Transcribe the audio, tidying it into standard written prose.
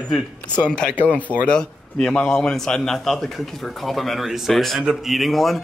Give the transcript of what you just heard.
Dude, so in Petco in Florida, me and my mom went inside and I thought the cookies were complimentary, so I ended up eating one.